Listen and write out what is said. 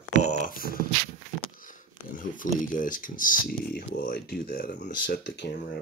off, and hopefully you guys can see while I do that. I'm going to set the camera